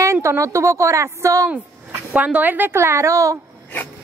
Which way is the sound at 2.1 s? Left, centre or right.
Right.